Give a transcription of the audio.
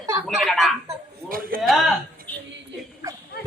உனக்கு என்னடா? உனக்கு.